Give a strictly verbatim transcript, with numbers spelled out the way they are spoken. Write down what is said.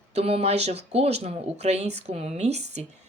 Тому майже в кожному українському місті.